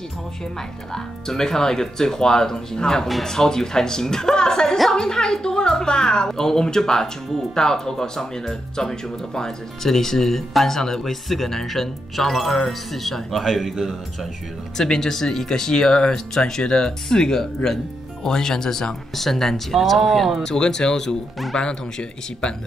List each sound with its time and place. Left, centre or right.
0.9 s speech: centre
14.8 s speech: centre
20.4 s speech: centre